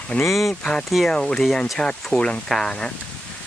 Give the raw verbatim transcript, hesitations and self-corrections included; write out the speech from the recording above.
วันนี้พาเที่ยวอุทยานชาติภูลังกานะ